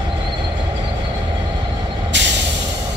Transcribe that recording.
(no speech)